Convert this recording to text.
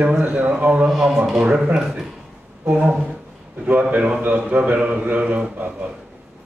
ကျွန်တော်အောက်မှာကို reference တွေအကုန်လုံးဘယ်သူကဘယ်တော့ပြောဘယ်သူကဘယ်တော့ဘယ်တော့ပါသွားတယ်။